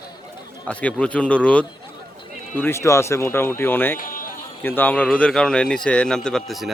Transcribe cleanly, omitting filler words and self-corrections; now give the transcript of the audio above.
আজকে প্রচণ্ড রোদ, টুরিস্টও আছে মোটামুটি অনেক, কিন্তু আমরা রোদের কারণে নিচে নামতে পারতেছি না।